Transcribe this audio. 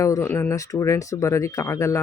ಅವರು ನನ್ನ ಸ್ಟೂಡೆಂಟ್ಸು ಬರೋದಕ್ಕಾಗಲ್ಲ.